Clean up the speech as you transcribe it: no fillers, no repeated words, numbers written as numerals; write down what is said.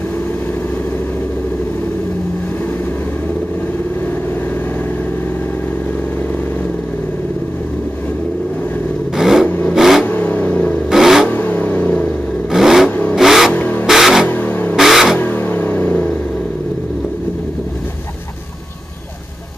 (no speech)